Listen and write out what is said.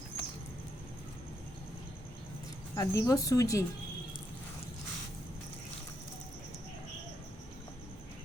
আর দিব সুজি।